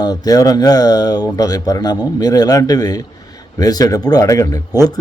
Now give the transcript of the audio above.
తీవ్రంగా ఉంటుంది పరిణామం. మీరు ఎలాంటివి వేసేటప్పుడు అడగండి. కోర్టులో.